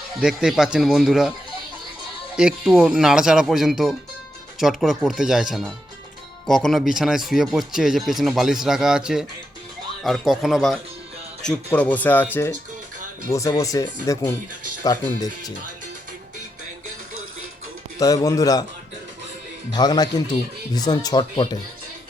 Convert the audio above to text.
দেখতেই পাচ্ছেন বন্ধুরা, একটুও নাড়াচাড়া পর্যন্ত চট করে করতে চাইছে না। কখনো বিছানায় শুয়ে পড়ছে, এই যে পেছনে বালিশ রাখা আছে, আর কখনো বা চুপ করে বসে আছে, বসে বসে দেখুন কার্টুন দেখছে। তবে বন্ধুরা, ভাগনা কিন্তু ভীষণ ছটপটে।